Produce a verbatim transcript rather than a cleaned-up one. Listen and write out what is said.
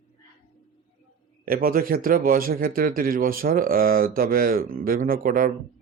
এ পদের ক্ষেত্রে বয়সের ক্ষেত্রে তিরিশ বছর, তবে বিভিন্ন কোটার।